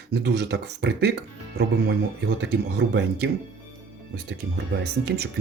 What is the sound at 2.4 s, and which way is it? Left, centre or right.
Speech, right.